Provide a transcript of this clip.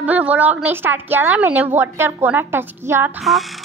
Vlog नहीं start किया था, मैंने वाटर को ना टच किया था।